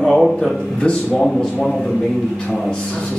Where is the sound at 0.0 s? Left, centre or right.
Centre.